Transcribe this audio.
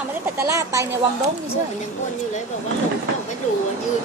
ไม่ได้ไปตลาดไปในวังดงเฉย ยังบ่นอยู่เลยบอกว่าลงของไม่ดูอะยืน